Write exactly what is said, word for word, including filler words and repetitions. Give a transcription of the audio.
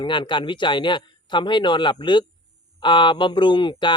งานการวิจัยเนี่ยทำให้นอนหลับลึก อ่าบำรุงการ